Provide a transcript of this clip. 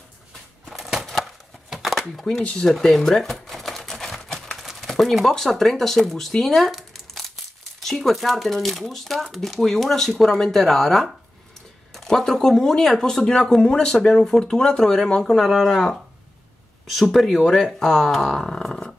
Il 15 settembre. Ogni box ha 36 bustine, 5 carte in ogni busta, di cui una sicuramente rara, 4 comuni, al posto di una comune, se abbiamo fortuna, troveremo anche una rara superiore a,